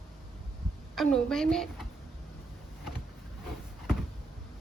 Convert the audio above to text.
เอาหนูแม่แม่